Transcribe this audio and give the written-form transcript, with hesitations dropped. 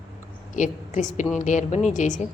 એક ક્રિસ્પીની લેયર બની જાય છે.